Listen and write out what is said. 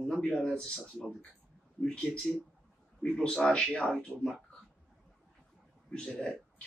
Bir arazi satın aldık. Mülkiyeti Migros AŞ'ye ait olmak üzere.